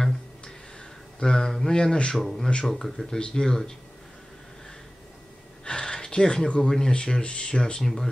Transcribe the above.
Да, ну я нашел, как это сделать. Технику бы мне сейчас небольшую.